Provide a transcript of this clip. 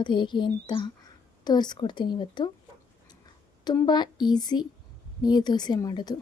ಹೇಗೆ ಅಂತ ತೋರಿಸ್ಕೊಡ್ತೀನಿ ಇವತ್ತು. ತುಂಬ ಈಸಿ ನೀರು ದೋಸೆ ಮಾಡೋದು.